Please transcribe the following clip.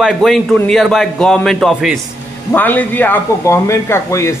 By going to nearby government office. मान लीजिए आपको गवर्नमेंट का कोई।